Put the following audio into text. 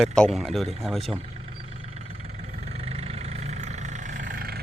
ตรงอ่ะดูดิท่านผู้ชม